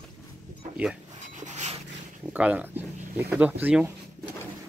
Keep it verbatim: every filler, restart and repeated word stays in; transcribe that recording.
Hier. Um cara nada. E aqui do arpezinho.